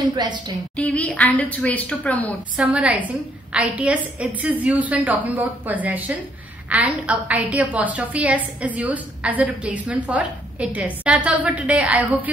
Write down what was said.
Interesting. TV and its ways to promote. Summarizing, ITS, its is used when talking about possession, and IT apostrophe S is used as a replacement for it is. That's all for today. I hope you